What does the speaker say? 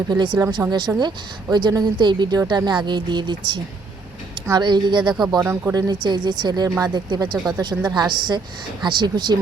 ফেলেছিলাম সঙ্গে সঙ্গে, ওই জন্য কিন্তু এই ভিডিওটা আমি আগেই দিয়ে দিচ্ছি। আর এইদিকে দেখো বরণ করে নিচ্ছে এই যে ছেলের মা, দেখতে পাচ্ছ কত সুন্দর হাসছে, হাসি খুশি।